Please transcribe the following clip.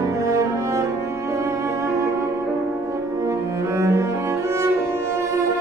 (no speech)